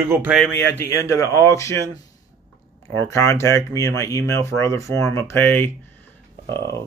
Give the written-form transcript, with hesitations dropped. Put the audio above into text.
Google Pay me at the end of the auction or contact me in my email for other form of pay.